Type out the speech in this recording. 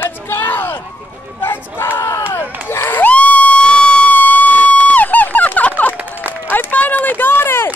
It's gone! It's gone! Yeah! I finally got it!